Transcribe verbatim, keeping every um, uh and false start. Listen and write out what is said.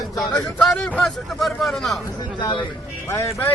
నశించాలి ఫాసిస్ట్ పరిపాలన. Bye bye.